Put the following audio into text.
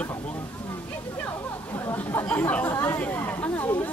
反光啊。